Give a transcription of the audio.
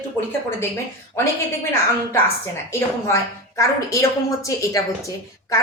একটু পরীক্ষা করে দেখবেন, অনেকে দেখবেন আঙুলটা আসছে না, এরকম হয়, কারোর এরকম হচ্ছে, এটা হচ্ছে।